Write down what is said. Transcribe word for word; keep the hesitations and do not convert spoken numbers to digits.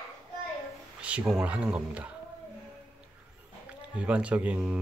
시공을 하는 겁니다. 일반적인.